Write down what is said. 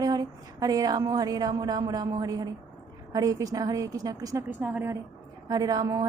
Hare, Hare Ram Hare Ram Ram Ram Hare Hare, Hare Krishna Hare Krishna Krishna Krishna Hare Hare, Hare Ram.